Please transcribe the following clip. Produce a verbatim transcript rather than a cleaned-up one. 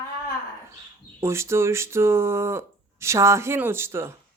Uçtu uçtu. Şahin uçtu.